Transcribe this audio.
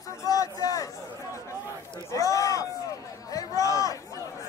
Cervantes! Rob! Hey, Rob!